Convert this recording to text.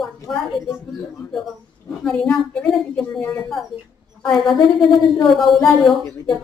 Endroits et des cultures différentes. Marina, ¿qué beneficios tiene viajar? Además de enriquecer nuestro vocabulario, viajar.